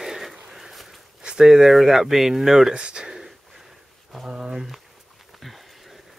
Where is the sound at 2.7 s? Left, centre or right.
Right.